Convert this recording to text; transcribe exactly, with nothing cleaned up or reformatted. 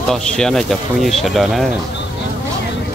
Tao xe này cho phong như sợ đời này.